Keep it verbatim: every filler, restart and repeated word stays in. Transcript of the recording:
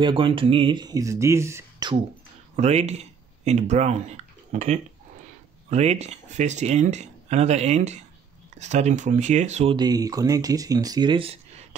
We are going to need is these two, red and brown. Okay, red first end, another end starting from here, so they connect it in series.